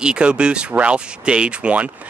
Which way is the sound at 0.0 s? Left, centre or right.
Centre.